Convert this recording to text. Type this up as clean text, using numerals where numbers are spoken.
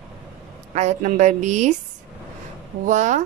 आयत नंबर 20। व।